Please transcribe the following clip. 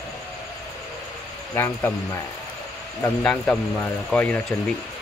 Đang tầm coi như là chuẩn bị.